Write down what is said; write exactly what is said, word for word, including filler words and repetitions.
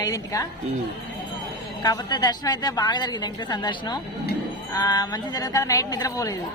ఐదింటికా. కాకపోతే దర్శనం అయితే బాగా జరిగింది. వెంకటేశ్వర సందర్శనం ఆ, మంచిగా జరిగింది కదా. నైట్ నిద్రపోలేదు.